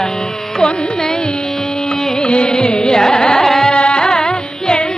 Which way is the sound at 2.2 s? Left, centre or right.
Left.